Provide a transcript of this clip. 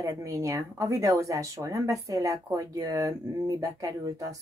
Eredménye. A videózásról nem beszélek, hogy mibe került az,